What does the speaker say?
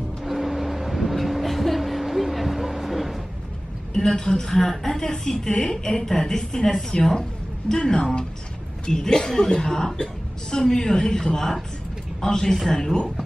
Notre train intercité est à destination de Nantes. Il desservira Saumur rive droite, Angers-Saint-Lô.